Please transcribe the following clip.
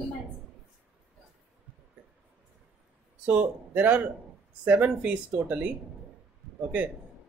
So there are 7 feasts totally. Okay.